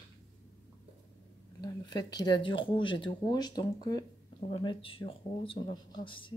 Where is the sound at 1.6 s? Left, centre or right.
Centre.